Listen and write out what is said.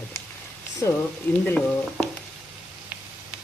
So ఇందులో.